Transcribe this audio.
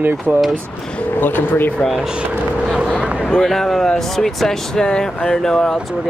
New clothes, looking pretty fresh. We're gonna have a sweet sesh today. I don't know what else we're